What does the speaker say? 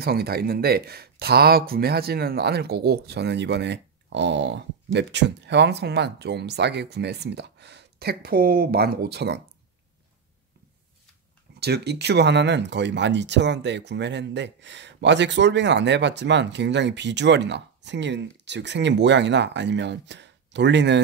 성이 다 있는데 다 구매하지는 않을 거고, 저는 이번에 넵튠 해왕성만 좀 싸게 구매했습니다. 택포 15,000원. 즉 이 큐브 하나는 거의 12,000원대에 구매를 했는데, 아직 solving은 안 해봤지만 굉장히 비주얼이나 생긴 모양이나 아니면 돌리는